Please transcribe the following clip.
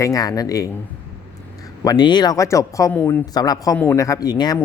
งานนั่นเอง วันนี้เราก็จบข้อมูลสำหรับข้อมูลนะครับ อีกแง่มุม